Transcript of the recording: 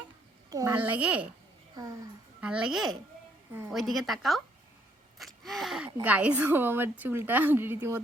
ভাল লাগে? ভাল লাগে? ওইদিকে তাকাও। গাইস, ও আমার চুলটা রীতিমতো।